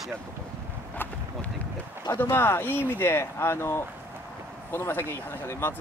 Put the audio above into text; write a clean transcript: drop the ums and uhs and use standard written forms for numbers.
なところ持っていく。あとまあいい意味でこの前さっき話したけど松。